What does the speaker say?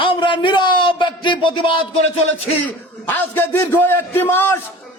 আমরা নীরব একটি প্রতিবাদ করে চলেছি। আজকে দীর্ঘ একটি মাস।